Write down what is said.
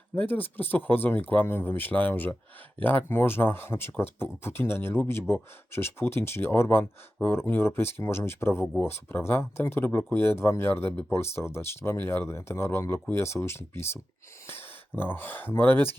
No i teraz po prostu chodzą i kłamią, wymyślają, że jak można na przykład Putina nie lubić, bo przecież Putin, czyli Orban w Unii Europejskiej może mieć prawo głosu, prawda? Ten, który blokuje 2 miliardy, by Polsce oddać. 2 miliardy. Ten Orban blokuje, sojusznik PiSu. No, Morawiecki.